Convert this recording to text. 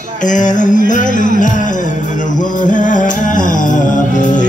And a 99 and a 1.